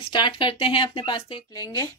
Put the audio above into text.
Start करते हैं अपने पास्ते लेंगे।